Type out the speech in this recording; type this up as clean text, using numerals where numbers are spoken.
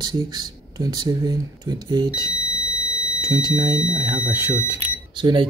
6, 27, 28, 29, I have a short. So when I